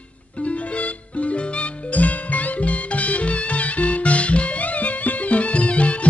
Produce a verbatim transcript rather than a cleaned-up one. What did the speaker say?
(no speech)